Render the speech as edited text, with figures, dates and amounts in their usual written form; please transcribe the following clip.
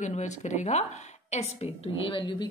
Converge करेगा? S पे। तो ये वैल्यू भी।